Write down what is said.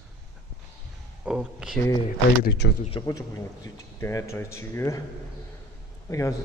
ཨོ་ཁེ། ད་ཡོད་དེ་ཅོག་ཙེ་ཅོག་པོ་ཅོག་པོ་ངས་ཅིག་སྟོན་ཡ་ཊ་རའི་བྱེད་ཀྱི་ཡོད། ཁྱེད་ཚོ།